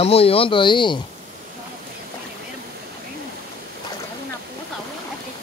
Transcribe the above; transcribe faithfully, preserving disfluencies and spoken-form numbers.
Está muy hondo ahí. No, no quiere ver porque una poza honda.